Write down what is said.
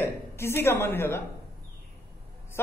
किसी का मन होगा।